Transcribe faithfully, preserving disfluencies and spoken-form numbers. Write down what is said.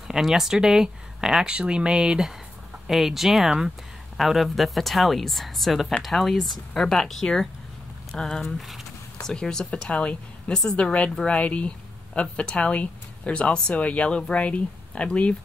And yesterday I actually made a jam out of the Fatalis. So the Fatalis are back here. Um, so here's a Fatalii. This is the red variety of Fatalii. There's also a yellow variety, I believe.